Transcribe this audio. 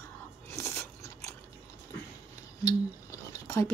ค่อย